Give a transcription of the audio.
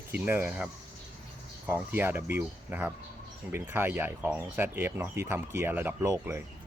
Cleaner นะครับ ของ TRW นะครับมันเป็นค่ายใหญ่ของ ZF เนาะที่ทำเกียร์ระดับโลกเลย